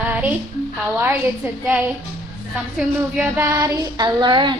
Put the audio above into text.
How are you today? Time to move your body and learn.